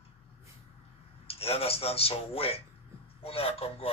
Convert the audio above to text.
You understand? So where? Una come go.